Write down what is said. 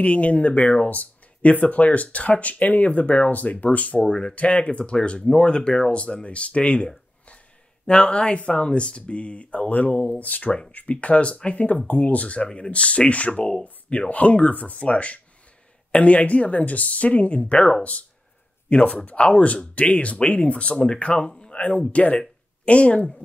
In the barrels. If the players touch any of the barrels, they burst forward and attack. If the players ignore the barrels, then they stay there. Now, I found this to be a little strange because I think of ghouls as having an insatiable, hunger for flesh. And the idea of them just sitting in barrels, for hours or days waiting for someone to come, I don't get it. And